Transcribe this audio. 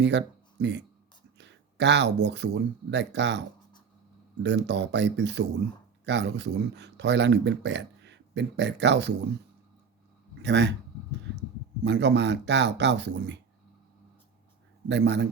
นี้ก็นี่9บวก0ได้9เดินต่อไปเป็น0 9แล้วก็0ถอยหลัง1เป็น8เป็น890ใช่ไหม มันก็มา990นี่ ได้มาทั้ง